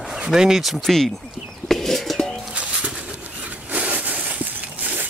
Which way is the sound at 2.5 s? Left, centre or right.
Right.